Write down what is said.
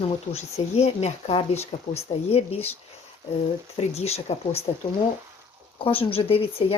Тушиться. Є м'яка більш капуста, є більш твердіша капуста, тому кожен вже дивиться, як.